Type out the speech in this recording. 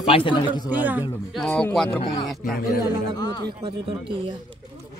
Paisa no le quiso dar al diablo, mira. No, 4 con esta. Mira, mira, mira. Como 3, 4 tortillas.